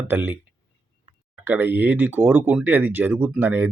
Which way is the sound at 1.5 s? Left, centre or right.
Right.